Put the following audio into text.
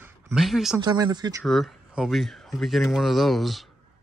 Maybe sometime in the future, I'll be getting one of those.